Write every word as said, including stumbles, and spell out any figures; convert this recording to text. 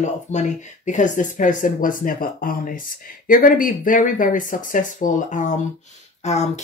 Lot of money because this person was never honest. You're going to be very, very successful. Um, um,